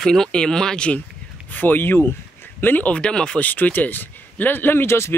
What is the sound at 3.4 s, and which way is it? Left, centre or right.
Speech, left.